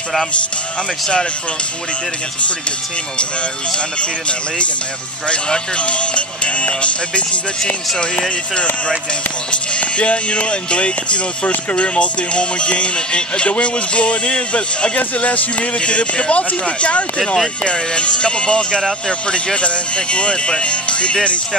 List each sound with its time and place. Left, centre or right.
5.8 s speech: left
9.5 s speech: left